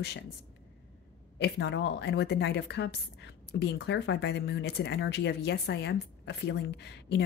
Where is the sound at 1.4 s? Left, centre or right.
Left.